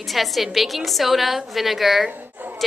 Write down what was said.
We tested baking soda, vinegar,